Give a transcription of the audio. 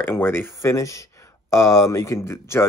And where they finish. You can judge.